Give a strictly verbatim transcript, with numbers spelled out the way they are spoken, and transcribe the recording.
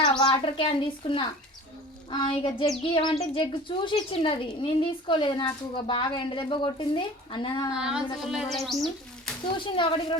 Water can తీసుకున్నా. ఆ, ఇక జగ్గి ఏమంటే జగ్గు చూసి ఇచ్చింది, అది నేను తీసుకోలేదు. నాకు ఇక బాగా ఎండ దెబ్బ కొట్టింది, అన్న చూసింది ఒకటికి రెండు.